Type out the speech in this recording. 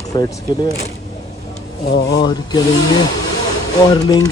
Fats के लिए। और क्या लेंगे, और लेंगे।